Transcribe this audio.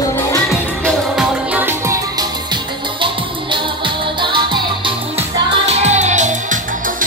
Veramente voglio a te, tutto 'o munno.